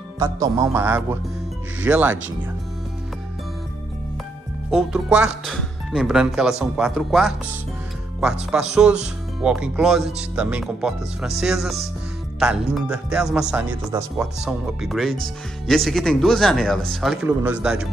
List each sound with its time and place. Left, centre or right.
0.2 s speech: centre
4.6 s speech: centre